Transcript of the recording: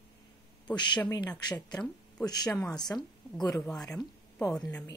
పుష్యమి నక్షత్రం, పుష్యమాసం, గురువారం, పౌర్ణమి.